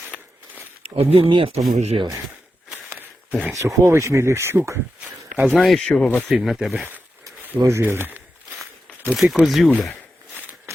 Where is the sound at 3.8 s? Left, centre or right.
Right.